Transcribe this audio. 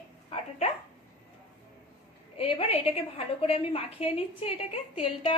আটাটা। এবার এটাকে ভালো করে আমি মাখিয়ে নিচ্ছি। এটাকে তেলটা।